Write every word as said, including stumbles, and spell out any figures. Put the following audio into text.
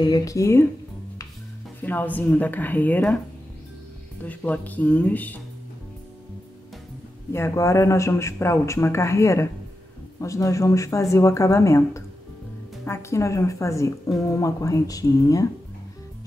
E aqui, finalzinho da carreira, dos bloquinhos. E agora, nós vamos para a última carreira, onde nós vamos fazer o acabamento. Aqui, nós vamos fazer uma correntinha.